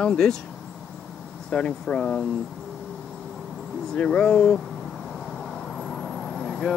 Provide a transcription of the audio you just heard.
Roundage, starting from 0. There you go.